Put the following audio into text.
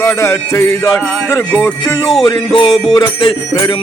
செய்தாய். திருக்கோஷ்டியூரின் கோபுரத்தை பெரும்.